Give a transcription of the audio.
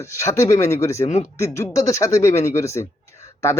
সাথে বেইমানি করেছে, মুক্তিযোদ্ধাদের সাথে বেইমানি করেছে, তাদের।